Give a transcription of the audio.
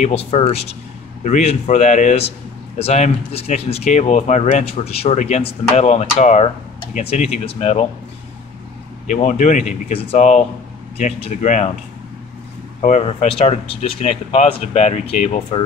Cables first. The reason for that is, as I'm disconnecting this cable, if my wrench were to short against the metal on the car, against anything that's metal, it won't do anything because it's all connected to the ground. However, if I started to disconnect the positive battery cable first,